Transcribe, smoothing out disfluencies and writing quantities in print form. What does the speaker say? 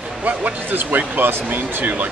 What does this weight class mean to you?